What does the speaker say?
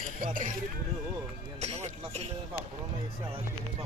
तरी भुलं हो, यांना वाटलं असेल बापराव शाळा केली.